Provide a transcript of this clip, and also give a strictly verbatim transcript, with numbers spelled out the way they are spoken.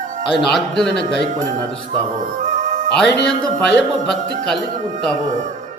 ఆయన ఆజ్ఞలను గైకొని నడుస్తావో, ఆయన యందు భయము భక్తి కలిగి ఉంటావో.